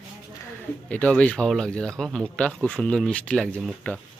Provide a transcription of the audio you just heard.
এটাও বেশ ভালো লাগছে, দেখো মুখটা খুব সুন্দর মিষ্টি লাগছে মুখটা।